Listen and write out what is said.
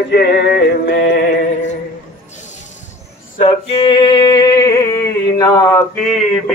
में सकीना बीबी।